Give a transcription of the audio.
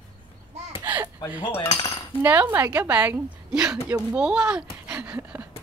Bao nhiêu phút rồi em? Nếu mà các bạn dùng búa.